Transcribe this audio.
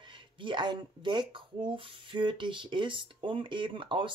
wie ein Weckruf für dich ist, um eben aus